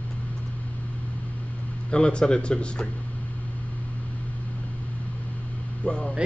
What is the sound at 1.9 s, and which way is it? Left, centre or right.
Speech, centre.